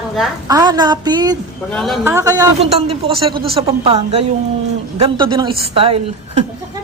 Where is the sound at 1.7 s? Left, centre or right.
Centre.